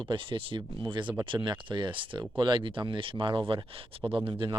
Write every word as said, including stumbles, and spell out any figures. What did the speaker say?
Super świeci, mówię, zobaczymy, jak to jest. U kolegi tam jeszcze ma rower z podobnym dynamem.